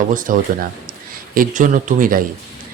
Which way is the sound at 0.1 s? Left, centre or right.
Right.